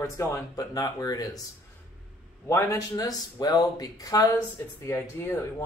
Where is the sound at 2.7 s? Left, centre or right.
Left.